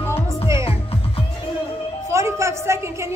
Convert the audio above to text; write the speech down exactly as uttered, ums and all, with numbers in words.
Almost there. forty-five seconds. Can you